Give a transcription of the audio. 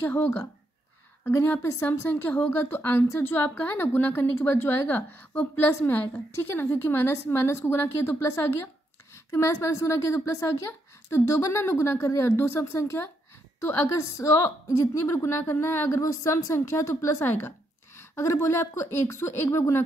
होगा, अगर यहाँ पे सम संख्या होगा तो आंसर जो आपका है ना गुना करने के बाद जो आएगा वो प्लस में आएगा, ठीक है ना, क्योंकि माइनस माइनस को गुना किया तो प्लस आ गया, फिर माइनस माइनस गुना किया तो प्लस आ गया, तो दो बार ना गुना कर रहे हैं और दो सम संख्या, तो अगर 100 जितनी बार गुना करना है अगर वो सम संख्या है तो प्लस आएगा। अगर बोले आपको 101 बार गुना।